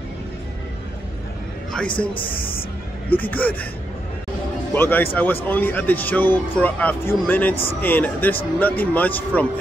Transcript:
Hisense looking good. Well guys, I was only at the show for a few minutes and there's nothing much from